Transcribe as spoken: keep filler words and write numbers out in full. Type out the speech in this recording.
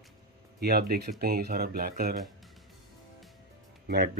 ये आप देख सकते हैं, ये सारा ब्लैक कलर है, मैट।